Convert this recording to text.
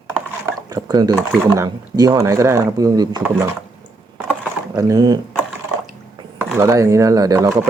ครับเครื่องดื่มชูกำลัง ยี่ห้อไหนก็ได้นะครับเครื่องดื่มชูกำลัง อันนี้ เราได้อย่างนี้นะเดี๋ยวเราก็ไป